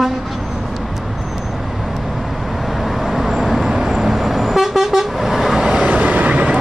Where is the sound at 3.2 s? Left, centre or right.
Centre.